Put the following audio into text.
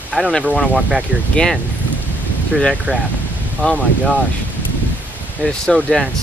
I don't ever want to walk back here again through that crap. Oh my gosh. It is so dense.